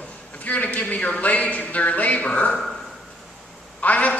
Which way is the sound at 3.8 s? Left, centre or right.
Left.